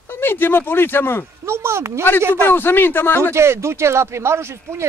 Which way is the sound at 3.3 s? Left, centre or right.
Right.